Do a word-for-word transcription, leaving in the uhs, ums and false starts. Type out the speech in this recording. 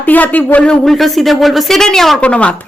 হাতি হাতি বলবে, উল্টো সিধে বলবে, সেটা নিয়ে আমার কোনো মাথা।